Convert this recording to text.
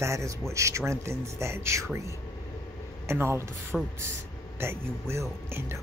That is what strengthens that tree and all of the fruits that you will end up.